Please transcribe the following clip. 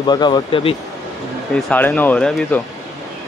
सुबह का वक्त है अभी, 9:30 हो रहा है अभी तो।